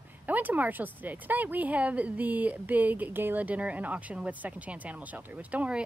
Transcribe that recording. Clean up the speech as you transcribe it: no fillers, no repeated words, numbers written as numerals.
I went to Marshall's today. Tonight we have the big gala dinner and auction with Second Chance Animal Shelter, which don't worry,